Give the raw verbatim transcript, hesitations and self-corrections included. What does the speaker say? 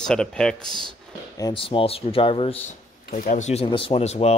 Set of picks and small screwdrivers. Like I was using this one as well.